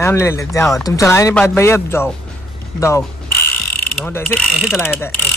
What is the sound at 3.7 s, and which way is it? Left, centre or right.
Mechanisms, centre.